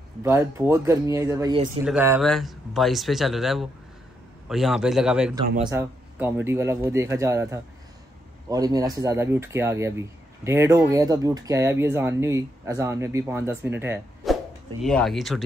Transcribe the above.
भाई बहुत गर्मी है इधर भाई, एसी लगाया हुआ है, 22 पे चल रहा है वो। और यहाँ पे लगा हुआ एक ड्रामा सा कॉमेडी वाला, वो देखा जा रहा था। और ये मेरा शहजादा भी उठ के आ गया, अभी 1:30 हो गया तो अभी उठ के आया, अभी अजान नहीं हुई, अजान में अभी 5-10 मिनट है। तो ये आ गई छोटी।